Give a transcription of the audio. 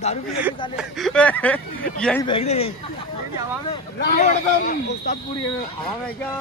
दारू पी साले। यही फेंक दे, यही। रावण बम। उस्ताद पूरी हवा में क्या?